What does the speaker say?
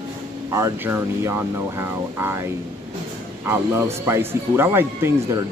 Our journey, y'all know how I love spicy food. I like things that are